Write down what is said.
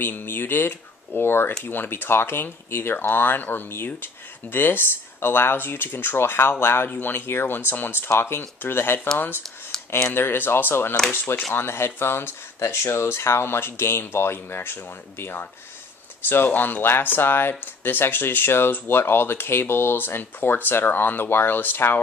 Be muted, or if you want to be talking, either on or mute. This allows you to control how loud you want to hear when someone's talking through the headphones. And there is also another switch on the headphones that shows how much game volume you actually want to be on. So on the last side, this actually shows what all the cables and ports that are on the wireless tower.